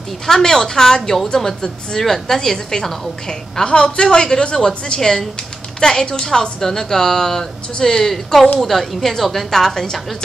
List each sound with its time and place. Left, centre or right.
0.3 s a woman's voice: centre
3.6 s a woman's voice: left; by 10.0 s centre